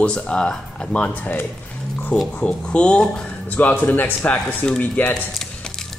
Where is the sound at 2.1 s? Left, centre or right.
Centre.